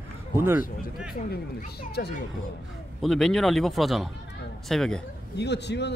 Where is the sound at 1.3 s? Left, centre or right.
Left.